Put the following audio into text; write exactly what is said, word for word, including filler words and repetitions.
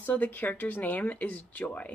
So the character's name is Joy.